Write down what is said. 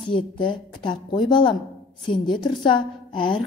Қасиетті кітап қой, балам, сенде тұрса әр.